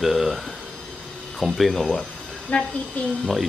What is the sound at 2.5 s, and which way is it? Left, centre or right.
Speech, left.